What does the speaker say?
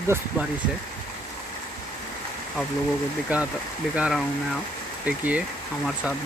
ज़बरदस्त बारिश है। आप लोगों को दिखा रहा हूँ मैं, आप देखिए हमारे साथ।